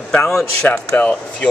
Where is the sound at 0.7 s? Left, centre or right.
Left.